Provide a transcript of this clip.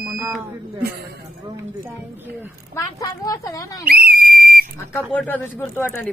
అక్క ఫోటో చూసి గుర్తుపట్టండి.